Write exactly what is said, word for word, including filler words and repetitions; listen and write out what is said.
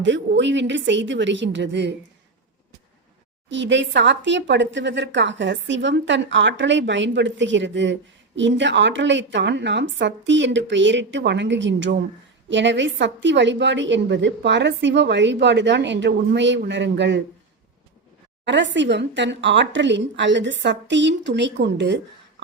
அது ஓய்வின்றி செய்து வருகின்றது. இதை சாத்தியப்படுத்துவதற்காக சிவம் தன் ஆற்றலை பயன்படுத்துகிறது. இந்த ஆற்றலைத்தான் நாம் சக்தி என்று பெயரிட்டு வணங்குகின்றோம். எனவே சக்தி வழிபாடு என்பது பரசிவ வழிபாடுதான் என்ற உண்மையை உணருங்கள். பரசிவம் தன் ஆற்றலின் அல்லது சக்தியின் துணை கொண்டு.